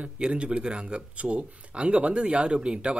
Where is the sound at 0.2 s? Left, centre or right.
Right.